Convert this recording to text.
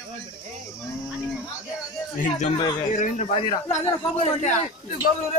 Ravindra బాదిరా.